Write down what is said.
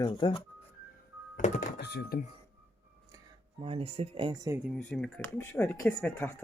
Kırıldı. Çok üzüldüm. Maalesef en sevdiğim yüzüğümü kırdım. Şöyle kesme tahta.